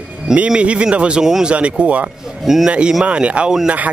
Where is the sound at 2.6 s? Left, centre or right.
Right.